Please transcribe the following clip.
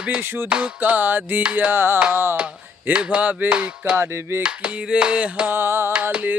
শুধু কাঁদিয়া, এভাবেই কাটবে কি রে হাল।